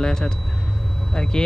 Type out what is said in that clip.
Let it again.